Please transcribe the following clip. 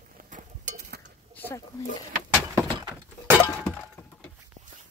Cycling.